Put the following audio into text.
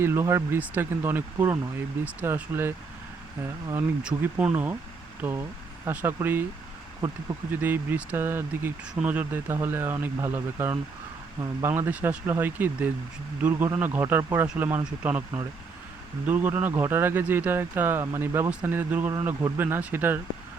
এই লোহার ব্রিজটা কিন্তু অনেক পুরনো। এই ব্রিজটা আসলে অনেক ঝুঁকিপূর্ণ। তো আশা করি কর্তৃপক্ষ যদি এই ব্রিজটার দিকে একটু সুনজর দেয় তাহলে অনেক ভালো হবে। কারণ বাংলাদেশে আসলে হয় কি, দুর্ঘটনা ঘটার পর আসলে মানুষের টনক নড়ে। দুর্ঘটনা ঘটার আগে যে এটা একটা মানে ব্যবস্থা নিলে দুর্ঘটনা ঘটবে না, সেটার।